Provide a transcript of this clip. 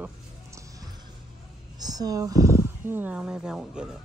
So, you know, maybe I won't get it.